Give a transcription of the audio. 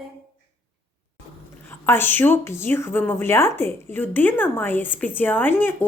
А щоб їх вимовляти, людина має спеціальні